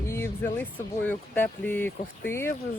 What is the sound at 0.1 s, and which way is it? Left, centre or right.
Speech, centre.